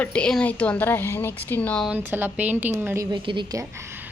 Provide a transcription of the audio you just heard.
But ಏನಾಯಿತು ಅಂದರೆ, next ಇನ್ನೂ ಒಂದು ಸಲ ಪೇಂಟಿಂಗ್ ನಡಿಬೇಕು ಇದಕ್ಕೆ.